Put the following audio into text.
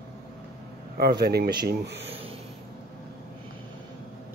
Our vending machine.